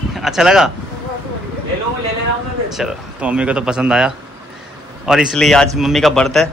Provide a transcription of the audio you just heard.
अच्छा लगा? ले लूँ, ले लेना हूँ मैं फिर। चलो, तो मम्मी को तो पसंद आया और इसलिए आज मम्मी का व्रत है।